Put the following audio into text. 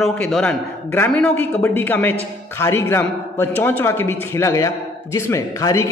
के दौरान ग्रामीणों की कबड्डी का मैच खारी ग्राम व चौंचवा के बीच खेला गया, जिसमें खारी की